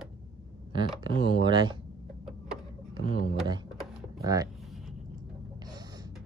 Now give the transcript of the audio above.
Đó, cắm nguồn vào đây, cắm nguồn vào đây. Rồi.